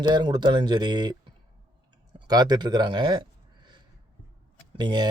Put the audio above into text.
5000 கொடுத்தாலும் சரி காத்துட்ருக்குறாங்க. நீங்கள்.